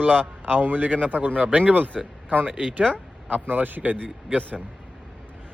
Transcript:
আওয়ামী লীগের নেতাকর্মীরা ভেঙে ফেলছে, কারণ এইটা আপনারা শিখাই গেছেন।